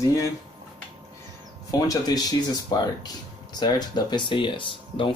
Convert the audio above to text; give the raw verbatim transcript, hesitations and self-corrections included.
Fonte A T X Spark, certo? Da P C I S. Dá um